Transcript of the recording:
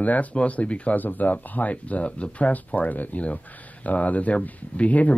And that's mostly because of the hype, the press part of it, you know, that their behavior.